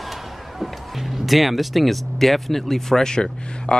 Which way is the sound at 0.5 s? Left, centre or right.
Centre.